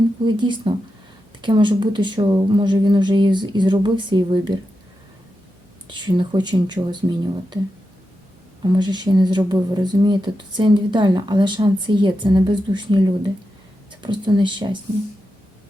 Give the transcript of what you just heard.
Інколи дійсно таке може бути, що може він уже і зробив свій вибір, що не хоче нічого змінювати. А може, ще й не зробив, ви розумієте, то це індивідуально, але шанси є, це не бездушні люди, це просто нещасні.